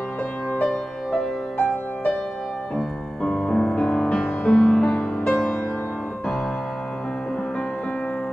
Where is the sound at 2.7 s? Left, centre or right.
Centre.